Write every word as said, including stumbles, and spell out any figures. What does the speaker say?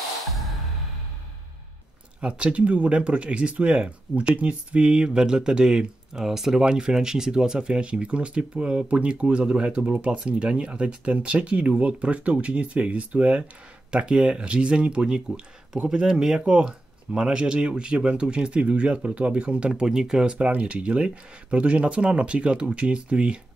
A třetím důvodem, proč existuje účetnictví, vedle tedy sledování finanční situace a finanční výkonnosti podniku, za druhé to bylo placení daní a teď ten třetí důvod, proč to účetnictví existuje, tak je řízení podniku. Pochopitelně my jako manažeři určitě budeme to účetnictví využívat proto, abychom ten podnik správně řídili, protože na co nám například účetnictví